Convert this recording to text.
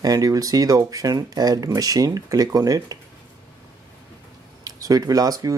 and you will see the option add machine. Click on it. So it will ask you